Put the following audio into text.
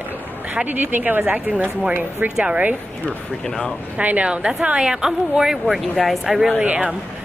How did you think I was acting this morning? Freaked out, right? You were freaking out. I know. That's how I am. I'm a worrywart, you guys. I really am.